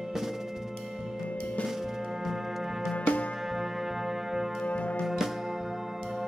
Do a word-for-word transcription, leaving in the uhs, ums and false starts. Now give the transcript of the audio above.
(no speech)